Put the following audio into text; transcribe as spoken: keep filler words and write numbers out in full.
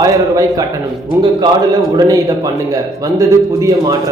ஆயிரம் ரூபாய் கட்டணம். உங்க கார்டுல உடனே இதை பண்ணுங்க. வந்தது புதிய மாற்றம்.